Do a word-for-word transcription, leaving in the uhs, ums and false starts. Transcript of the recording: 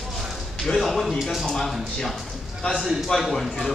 有一种问题跟铜板很像，但是外国人绝对。